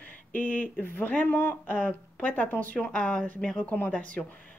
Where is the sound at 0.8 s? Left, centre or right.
Left.